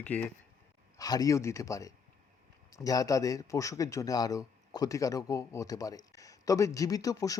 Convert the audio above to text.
হারিয়েও দিতে পারে, যা তাদের পোষকের জন্য আরও ক্ষতিকারকও হতে পারে। তবে জীবিত পোষক।